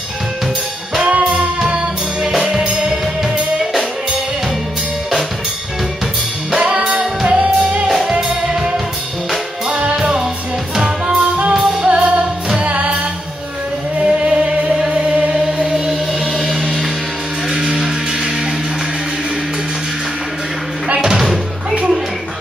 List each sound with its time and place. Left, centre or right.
1.0 s music: right
1.6 s music: right
2.3 s music: centre
2.6 s music: right
6.7 s music: right
7.2 s music: right
8.2 s music: centre
9.7 s music: right
10.7 s music: centre
11.9 s music: right
13.9 s music: right
16.3 s music: centre
21.0 s music: centre